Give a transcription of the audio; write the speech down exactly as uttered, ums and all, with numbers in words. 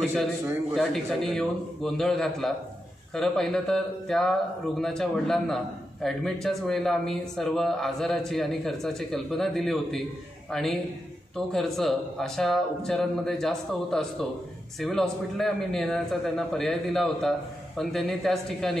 ठिकाणी त्या ठिकाणी येऊन गोंधळ घातला. खरं पाहिलं तर त्या रुग्णाच्या वडिलांना ॲडमिटच्याच वेळेला आम्ही सर्व आजाराची आणि खर्चाची कल्पना दिली होती आणि तो खर्च अशा उपचारांमध्ये जास्त होत असतो. सिव्हिल हॉस्पिटलला आम्ही नेण्याचा त्यांना पर्याय दिला होता, पण त्यांनी त्याच ठिकाणी.